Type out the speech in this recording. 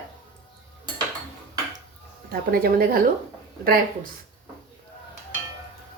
आता आपण याच्यामध्ये घालू ड्रायफ्रूट्स.